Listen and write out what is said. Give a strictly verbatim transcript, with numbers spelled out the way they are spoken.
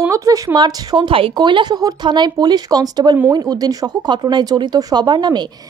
উনত্রিশ মার্চ সন্ধ্যায় কৈলাসহর থানায় পুলিশ কনস্টেবল মঈন উদ্দিন সহ ঘটনায় জড়িত সবার নামে।